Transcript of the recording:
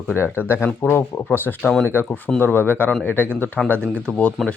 করে। এটা দেখেন পুরো প্রসেসটা মনিকা খুব সুন্দরভাবে, কারণ এটা কিন্তু ঠান্ডা দিন কিন্তু বহুত মানে।